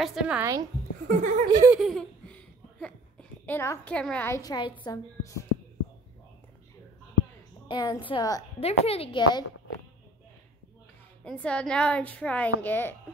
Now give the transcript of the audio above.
Rest of mine. And off camera, I tried some. And so they're pretty good. And so now I'm trying it.